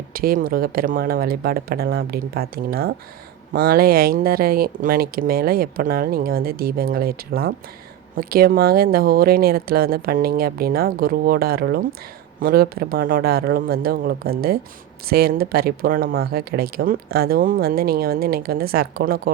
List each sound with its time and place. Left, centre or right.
0.1 s speech: right